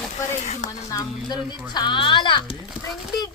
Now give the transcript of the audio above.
Super. ఇది మన నా ముందర ఉంది. చాలా ట్రెండీ.